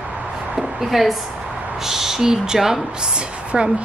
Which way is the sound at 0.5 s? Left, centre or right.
Centre.